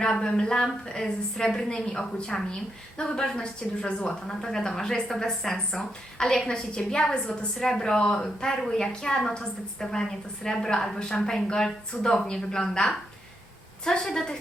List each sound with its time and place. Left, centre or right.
0.0 s a woman's voice: centre